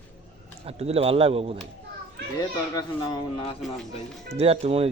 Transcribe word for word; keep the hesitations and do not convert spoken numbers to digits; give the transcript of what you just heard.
একটু দিলে ভালো লাগবে বোধ হয়। দে তোর কাছে নাম না আছে না বোধ। দে একটু মনে।